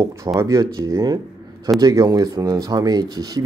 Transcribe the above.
조합이었지. 전체 경우의 수는 3H